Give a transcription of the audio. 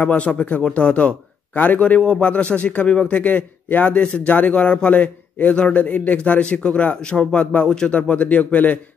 মাস অপেক্ষা করতে হতো। কারিগরি ও মাদ্রাসা শিক্ষা বিভাগ থেকে এ আদেশ জারি করার ফলে এ ধরনের ইন্ডেক্সধারী শিক্ষকরা সমপদ বা উচ্চতর পদে নিয়োগ পেলে।